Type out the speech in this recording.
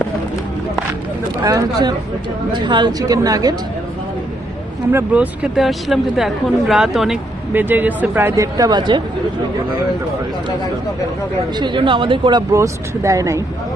আর হচ্ছে ঝাল chicken nugget. আমরা ব্রোস্ট খেতে আসছিলাম, কিন্তু এখন রাত অনেক বেজে গেছে, প্রায় 1:30 বাজে, সেজন্য আমাদের ওরা ব্রোস্ট দেয় নাই।